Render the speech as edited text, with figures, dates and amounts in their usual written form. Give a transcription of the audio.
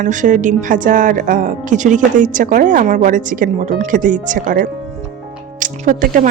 মানুষের ডিম ভাজা আর খিচুড়ি খেতে ইচ্ছা করে, আমার বরের চিকেন মটন খেতে ইচ্ছা করে। প্রত্যেকটা।